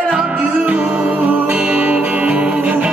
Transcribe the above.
On you.